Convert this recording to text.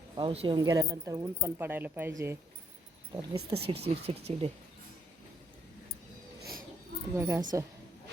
पाऊस येऊन गेल्यानंतर ऊन पण पडायला पाहिजे. तर नुसतं चिडचिड चिडचिड आहे. बघा असं.